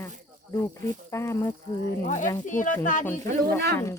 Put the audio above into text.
ดูคลิปป้าเมื่อคืนยังพูดถึงคนที่ทะเลาะกัน